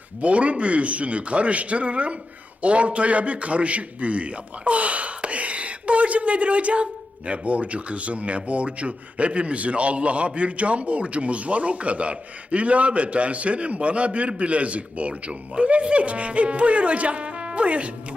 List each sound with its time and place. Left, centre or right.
0.2 s a man's voice: right